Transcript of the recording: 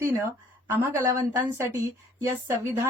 आम्हा कलावंतांसाठी या संविधान.